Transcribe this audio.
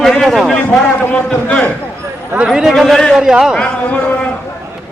மனித சங்கிலி போராட்ட முகத்திற்கு அந்த வீடியோ கேமரா வரியா? நாம் ஒவ்வொருவரும்.